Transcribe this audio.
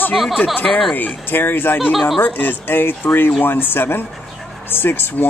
You to Terry. Terry's ID number is A31761.